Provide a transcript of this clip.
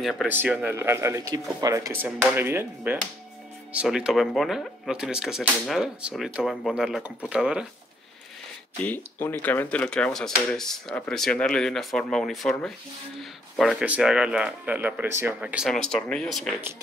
Presión al equipo para que se embone bien, vean, solito va embona, no tienes que hacerle nada, solito va a embonar la computadora. Y únicamente lo que vamos a hacer es a presionarle de una forma uniforme para que se haga la presión. Aquí están los tornillos que le quito.